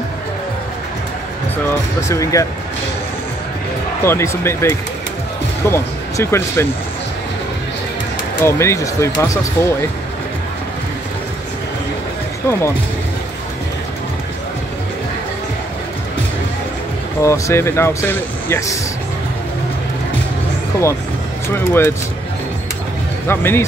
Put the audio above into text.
So let's see what we can get. Come on, I need something big. Come on, 2 quid a spin. Oh, Mini just flew past, that's 40. Come on. Oh, save it now, save it. Yes. Come on, something with words. That Mini's